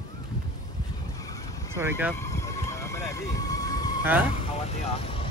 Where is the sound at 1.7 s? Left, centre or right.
Centre.